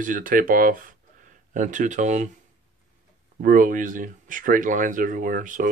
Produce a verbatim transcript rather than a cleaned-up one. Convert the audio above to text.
Easy to tape off and two-tone, real easy, straight lines everywhere. So.